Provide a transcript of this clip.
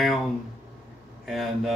And